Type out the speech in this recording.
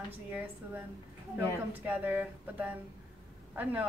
Times a year, so then we all come together. But then I don't know.